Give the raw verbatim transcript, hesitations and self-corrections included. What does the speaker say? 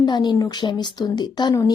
నిన్ను క్షమిస్తుంది. తను.